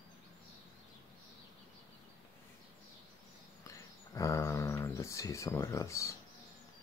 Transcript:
And let's see somewhere else.